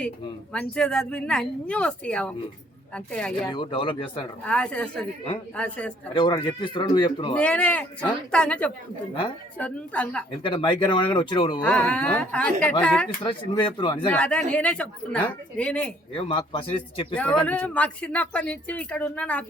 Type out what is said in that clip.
మంచిగా చదివింది, అన్నీ వస్తాయి ఆమెకు. అంతే అయ్యా. మీ ఊరు డెవలప్ చేస్తాడు. చేస్తుంది, చేస్తారు. అరే, ఎవరైనా చెప్పిస్తున్నా, నువ్వు చెప్తున్నావా? నేనే సొంతంగా చెప్పుకుంటున్నా, సొంతంగా. ఎందుకంటే మైక్ గనగానే వచ్చినావు నువ్వు. వాళ్ళు చెప్పిస్తున్నా, నువ్వే చెప్తున్నావా నిజంగా? అదే నేనే చెప్తున్నా, నేనే. ఏమో మాకు పసరిస్తే చెప్పిస్తున్నా. ఎవరు మాకు చిన్నప్పటి నుంచి ఇక్కడ ఉన్న నా.